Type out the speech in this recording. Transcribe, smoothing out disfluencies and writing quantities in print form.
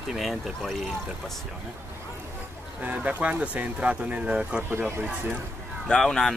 Divertimento e poi per passione. Da quando sei entrato nel corpo della polizia? Da un anno.